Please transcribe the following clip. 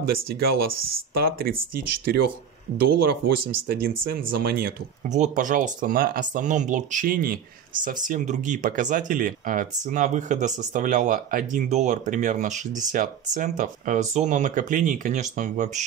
Достигала 134 долларов 81 цент за монету. Вот, пожалуйста, на основном блокчейне совсем другие показатели. Цена выхода составляла 1 доллар примерно 60 центов. Зона накоплений, конечно, вообще.